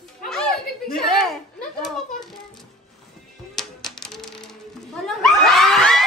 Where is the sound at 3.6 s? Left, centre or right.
Centre.